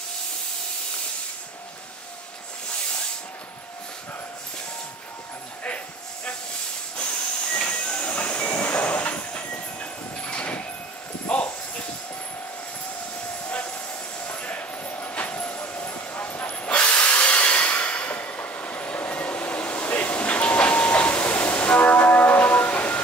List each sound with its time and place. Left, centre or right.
7.0 s train: left
11.2 s a sound: left
13.5 s train: left
14.2 s a sound: left
14.8 s train: left
15.5 s vehicle: left
16.8 s train: left